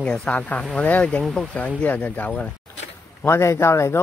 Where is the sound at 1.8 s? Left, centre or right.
Centre.